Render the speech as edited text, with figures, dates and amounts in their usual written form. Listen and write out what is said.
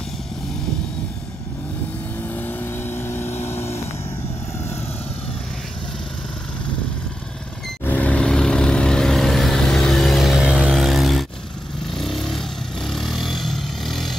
(no speech)